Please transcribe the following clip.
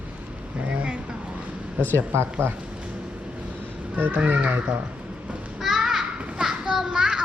ไหนอะ ไงต่อ แล้วเสียบปลั๊กป่ะได้ต้องยังไงต่อ ป้า กะโตมะ